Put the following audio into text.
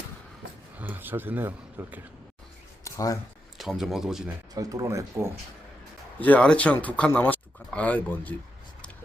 아, 잘 됐네요. 저렇게. 아, 점점 어두워지네. 잘 뚫어냈고 이제 아래층 두 칸 남았. 두 칸. 아이, 먼지.